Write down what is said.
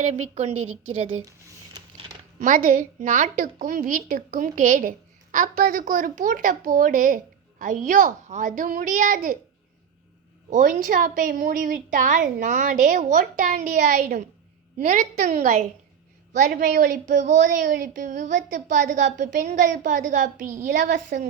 நிரம்பிக் கொண்டிருக்கிறது. மது நாட்டுக்கும் வீட்டுக்கும் கேடு. அப்ப அதுக்கு ஒரு பூட்டை போடு. ஐயோ, அது முடியாது. ஒயின் ஷாப்பை மூடிவிட்டால் நாடே ஓட்டாண்டி ஆயிடும். நிறுத்துங்கள். வறுமை ஒழிப்பு, போதை ஒழிப்பு, விபத்து பாதுகாப்பு, பெண்கள் பாதுகாப்பு, இலவசங்கள்.